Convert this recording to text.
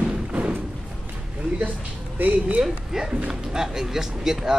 Can you just stay here? Yeah. I just get.